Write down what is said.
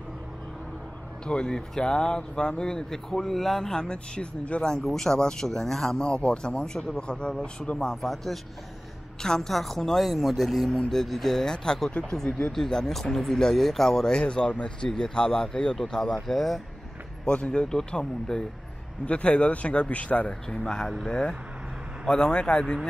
تولید کرد و می‌بینید که کلا همه چیز اینجا رنگ و بوش عوض شده، یعنی همه آپارتمان شده به خاطر سود و منفعتش. کمتر خونه‌های این مدلی مونده دیگه. یعنی تک و توک تو ویدیو دیدن این خونه ویلایی قواره‌های 1000 متری، یه طبقه یا دو طبقه، باز اینجا دو تا مونده. اینجا تعدادش انگار بیشتره تو این محله. آدمای قدیمی.